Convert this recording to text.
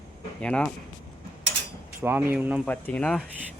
ஏன்னா சுவாமி இன்னும் பார்த்தீங்கன்னா.